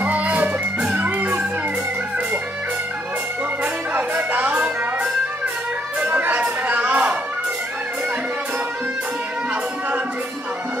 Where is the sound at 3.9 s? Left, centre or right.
Right.